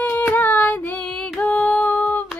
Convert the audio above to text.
Radhe Govind.